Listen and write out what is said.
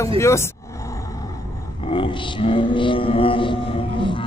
Views.